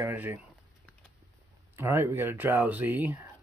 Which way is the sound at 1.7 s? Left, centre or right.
Right.